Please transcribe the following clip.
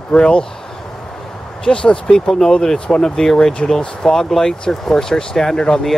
Grille. Just lets people know that it's one of the originals. Fog lights, of course, are standard on the